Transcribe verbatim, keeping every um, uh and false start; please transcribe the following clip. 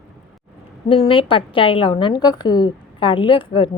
หนึ่งในปัจจัยเหล่านั้นก็คือการเลือกเกิด